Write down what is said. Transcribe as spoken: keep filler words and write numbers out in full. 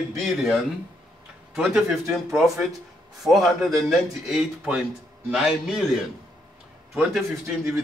Billion. twenty fifteen profit four hundred ninety-eight point nine million. twenty fifteen dividend.